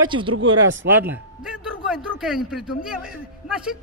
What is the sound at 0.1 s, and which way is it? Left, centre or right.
Speech, centre.